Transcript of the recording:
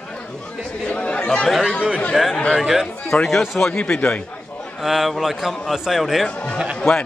Lovely. Very good. Yeah, very good. Very good. So what have you been doing? Well, I sailed here. When?